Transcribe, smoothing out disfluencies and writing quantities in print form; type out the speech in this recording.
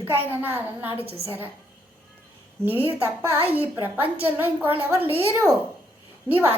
ఆయన అన్నాడు చూసారా, నీవు తప్ప ఈ ప్రపంచంలో ఇంకోళ్ళు ఎవరు లేరు. నీవు.